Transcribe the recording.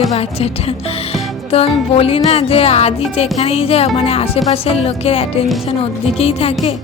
বাচ্চাটা। তো আমি বলি না যে আজই যেখানেই যায়, মানে আশেপাশের লোকের অ্যাটেনশন ওর দিকেই থাকে।